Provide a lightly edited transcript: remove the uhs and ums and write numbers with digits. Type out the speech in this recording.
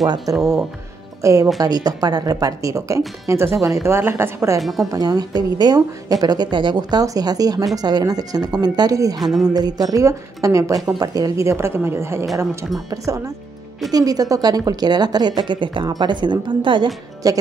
4 bocaditos para repartir, ¿ok? Entonces, bueno, yo te voy a dar las gracias por haberme acompañado en este video. Espero que te haya gustado. Si es así, déjamelo saber en la sección de comentarios y dejándome un dedito arriba. También puedes compartir el video para que me ayudes a llegar a muchas más personas. Y te invito a tocar en cualquiera de las tarjetas que te están apareciendo en pantalla, ya que